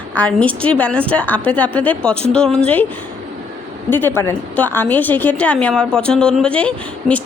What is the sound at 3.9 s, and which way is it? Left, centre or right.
A woman's voice, centre.